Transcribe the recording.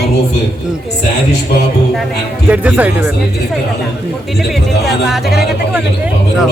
Mahroof, Sarish Babu and Judges ആയിട്ട് ഇവരൊക്കെയാണ് ഇതിന്റെ പ്രധാന ഭാരവാഹികൾ. അപ്പൊ അവരോട്.